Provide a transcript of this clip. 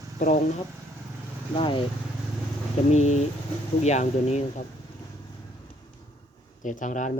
กรองนะครับ ได้ จะมีทุกอย่างตัวนี้นะครับ แต่ทางร้าน